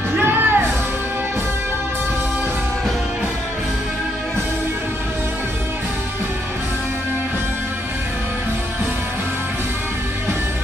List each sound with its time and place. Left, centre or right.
0.2 s music: right